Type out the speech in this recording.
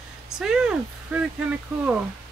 So yeah, really kind of cool.